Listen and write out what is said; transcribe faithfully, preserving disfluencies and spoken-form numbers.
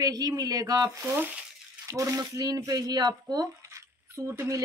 पे ही मिलेगा आपको और मसलिन पे ही आपको सूट मिलेगा।